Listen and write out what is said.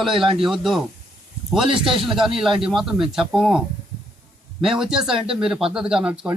ఇలాంటివి వద్దు, police station కానీ ఇలాంటివి మాత్రం మేము చెప్పము. మేము వచ్చేసామంటే మీరు పద్ధతిగా నడుచుకోండి.